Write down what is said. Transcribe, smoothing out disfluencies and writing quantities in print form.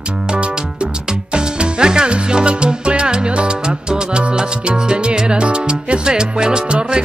La canción del cumpleaños pa' todas las quinceañeras, ese fue nuestro regalo.